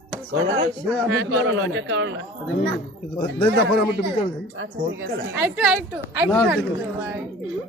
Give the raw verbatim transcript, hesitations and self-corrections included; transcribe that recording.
হ্যাঁ, করলা, ওটা করলা। দেখ, তারপর আমি একটু ভিতরে যাই। আচ্ছা, ঠিক আছে। আরেকটু, আরেকটু, আরেকটু খান।